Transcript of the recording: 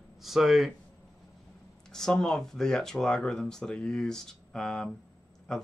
So some of the actual algorithms that are used are